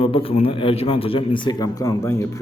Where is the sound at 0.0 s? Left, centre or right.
Left.